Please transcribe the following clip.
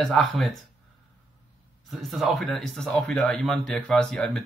Ist Ahmed. Ist das auch wieder jemand, der quasi mit